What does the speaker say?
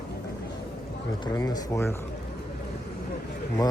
Вітрини своїх.